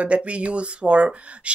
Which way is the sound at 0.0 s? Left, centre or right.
Right.